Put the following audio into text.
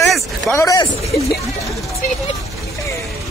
Des, bangun Des.